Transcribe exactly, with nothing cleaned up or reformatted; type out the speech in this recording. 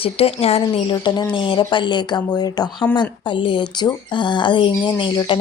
വെച്ചിട്ട് ഞാൻ നീലൂട്ടനും നേരെ പല്ല് തേക്കാൻ പോയി കേട്ടോ. അമ്മ പല്ല് തേച്ചു. അത് കഴിഞ്ഞ് നീലൂട്ടനെ.